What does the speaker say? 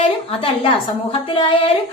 അതല്ല സമൂഹത്തിലായാലും.